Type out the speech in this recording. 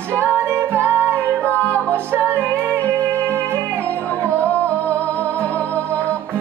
着你被默默胜利。我。